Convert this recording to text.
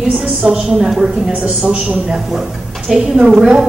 Uses social networking as a social network, taking the real